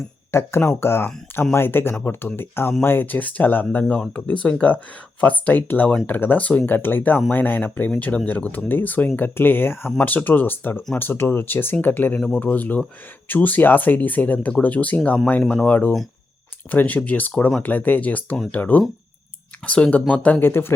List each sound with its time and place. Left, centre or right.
0.3 s speech: left; by 15.7 s centre
16.7 s speech: left